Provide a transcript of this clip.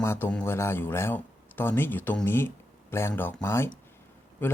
มาตรงเวลาอยู่แล้ว ตอนนี้อยู่ตรงนี้ แปลงดอกไม้